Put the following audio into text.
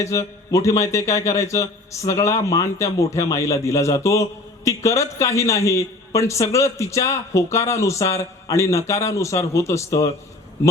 मोठी माई ते काय करायचं, सगळा मान त्या मोठ्या माईला दिला जातो. ती करत काही नाही, पण सगळं तिच्या होकारानुसार आणि नकारानुसार होत असतं.